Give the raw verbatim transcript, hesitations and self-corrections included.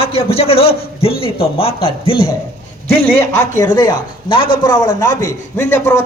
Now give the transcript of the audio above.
ಆಕೆಯ ಭುಜಗಳು. ದಿಲ್ಲಿ ತೋ ಮಾ ಕಾ ದಿಲ್ ಹೈ. ದಿಲ್ಲಿ ಆಕೆಯ ಹೃದಯ, ನಾಗಪುರ ಅವಳ ನಾಭಿ, ವಿಂಧ್ಯ ಪರ್ವತ.